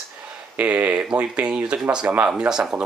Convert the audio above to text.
もう一遍言うときますが、まあ皆さんこの